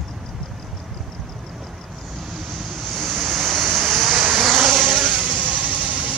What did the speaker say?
(no speech)